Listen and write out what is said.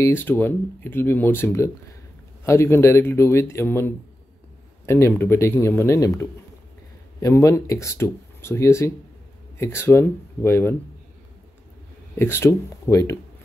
Is to 1, it will be more simpler, or you can directly do with m1 and m2 by taking m1 and m2. M1 x2. So here see x1 y1, x2 y2.